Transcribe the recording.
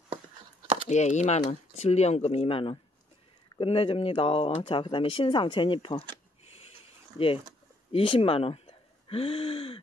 예, 2만원. 진리연금 2만원. 끝내줍니다. 자, 그 다음에 신상 제니퍼. 예, 20만원.